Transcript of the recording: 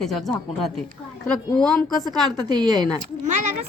त्याच्यावर झाकून राहते. तुला ओम कसं काढतात ते येईना. मला कसं.